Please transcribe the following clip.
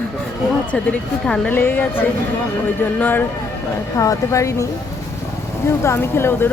বাচ্চাদের একটু ঠান্ডা লেগে গেছে, ওই জন্য আর খাওয়াতে পারিনি। যেহেতু আমি খেলে ওদের।